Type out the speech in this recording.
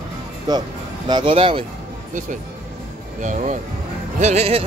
Go. Now go that way. This way. You gotta run. Hit, hit, hit.